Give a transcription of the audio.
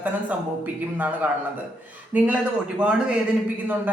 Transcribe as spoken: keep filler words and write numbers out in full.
സംഭവിപ്പിക്കും എന്നാണ് കാണുന്നത്. നിങ്ങളത് ഒരുപാട് വേദനിപ്പിക്കുന്നുണ്ട്.